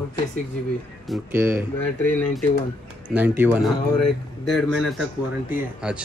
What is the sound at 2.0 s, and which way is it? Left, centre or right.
Speech, centre.